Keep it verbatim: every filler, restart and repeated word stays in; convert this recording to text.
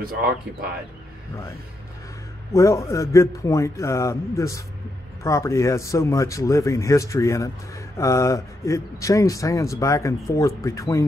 Was occupied. Right. Well, a good point. Uh, this property has so much living history in it. Uh, it changed hands back and forth between